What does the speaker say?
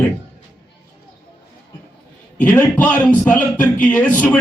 இளைப்பாறும் ஸ்தலத்திற்கு இயேசுவிடம்.